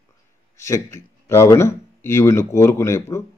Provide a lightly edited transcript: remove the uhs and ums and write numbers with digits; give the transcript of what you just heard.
శక్తి. కావున ఈవిడ్ని కోరుకునేప్పుడు.